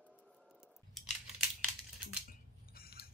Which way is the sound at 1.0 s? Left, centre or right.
Centre.